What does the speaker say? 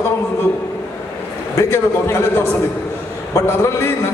ಒಂದು ಬೇಕೇ ಬೇಕು ಅವ್ರ ಕಲೆ ತೋರ್ಸೋದಕ್ಕೆ. ಬಟ್ ಅದರಲ್ಲಿ.